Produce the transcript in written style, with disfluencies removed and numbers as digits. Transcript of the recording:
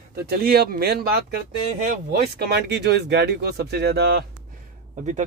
तो चलिए अब मेन बात करते हैं वॉइस कमांड की, जो इस गाड़ी को सबसे ज़्यादा अभी तक।